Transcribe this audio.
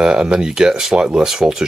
And then you get slightly less voltage.